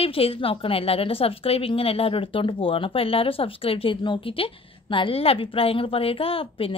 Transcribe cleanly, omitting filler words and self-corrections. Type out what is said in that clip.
ചെയ്ത് നോക്കണം എല്ലാവരും. എന്റെ സബ്സ്ക്രൈബ് ഇങ്ങനെ എല്ലാവരും എടുത്തുകൊണ്ട് പോവുകയാണ്. അപ്പോൾ എല്ലാവരും സബ്സ്ക്രൈബ് ചെയ്ത് നോക്കിയിട്ട് നല്ല അഭിപ്രായങ്ങൾ പറയുക. പിന്നെ.